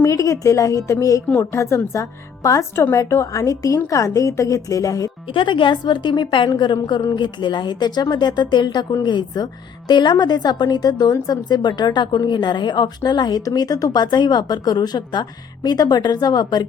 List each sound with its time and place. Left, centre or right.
0.0 s a woman's voice: left
5.3 s a woman's voice: left
6.6 s a woman's voice: left